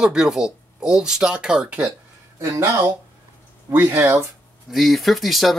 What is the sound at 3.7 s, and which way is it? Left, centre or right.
Speech, right.